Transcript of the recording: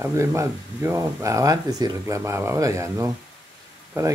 Hablé mal. Yo antes sí reclamaba, ahora ya no. ¿Para